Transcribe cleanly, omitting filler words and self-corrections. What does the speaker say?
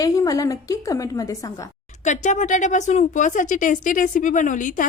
तेही मला नक्की कमेंटमध्ये सांगा. कच्च्या बटाट्यापासून उपवासाची टेस्टी रेसिपी बनवली. त्या.